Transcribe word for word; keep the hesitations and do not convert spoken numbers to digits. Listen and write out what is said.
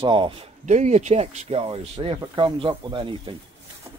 Off. Do your checks, guys. See if it comes up with anything.